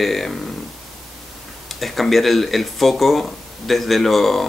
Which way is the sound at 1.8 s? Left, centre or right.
Centre.